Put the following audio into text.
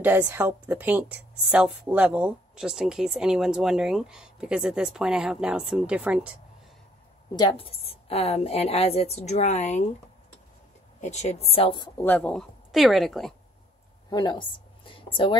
Does help the paint self-level, just in case anyone's wondering, because at this point I have now some different depths, and as it's drying, it should self-level, theoretically. Who knows? So we're